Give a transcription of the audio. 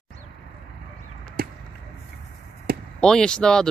10 yaşında vardır.